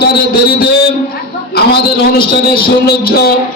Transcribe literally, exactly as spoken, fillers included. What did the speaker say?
দেরিতে আমাদের অনুষ্ঠানের সৌন্দর্য।